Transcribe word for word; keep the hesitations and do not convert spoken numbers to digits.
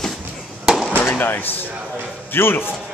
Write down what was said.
Very nice. Beautiful.